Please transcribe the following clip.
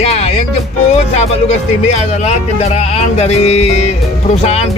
Ya, yang jemput sahabat Lugas TV adalah kendaraan dari perusahaan.